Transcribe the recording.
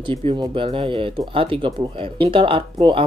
GPU mobilenya yaitu A30M. Intel Arc Pro.